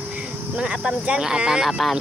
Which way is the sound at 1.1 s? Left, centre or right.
Centre.